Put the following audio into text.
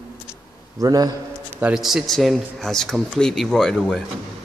Runner that it sits in has completely rotted away.